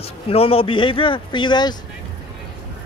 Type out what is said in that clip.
Normal behavior for you guys?